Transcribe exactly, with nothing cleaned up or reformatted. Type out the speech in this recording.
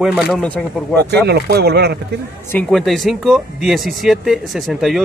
Pueden mandar un mensaje por WhatsApp. Ok, ¿nos lo puede volver a repetir? cincuenta y cinco, diecisiete, sesenta y ocho.